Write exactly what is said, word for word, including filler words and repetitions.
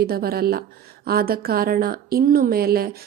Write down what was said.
ದವರಲ್ಲ. ಆದ ಕಾರಣ ಇನ್ನು ಮೇಲೆ.